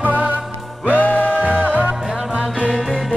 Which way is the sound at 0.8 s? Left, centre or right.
Left.